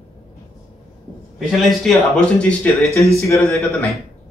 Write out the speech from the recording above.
पेशंटला history, अबॉर्शनची history आहे, HSGची गरज आहे का? तर नाही.